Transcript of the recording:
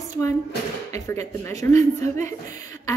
One, I forget the measurements of it.